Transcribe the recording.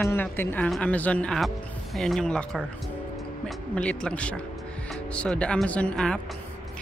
Lang natin ang Amazon app. Ayan yung locker. Maliit lang siya. So, the Amazon app.